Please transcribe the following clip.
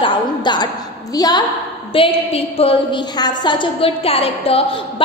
Around that we are big people, we have such a good character.